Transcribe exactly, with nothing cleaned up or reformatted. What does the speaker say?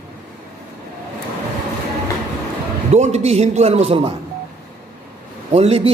Don't be Hindu and Musalman, only be.